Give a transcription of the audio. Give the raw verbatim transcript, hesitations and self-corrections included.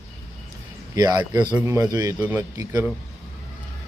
કે આકર્ષણમાં છો એ તો નક્કી કરો.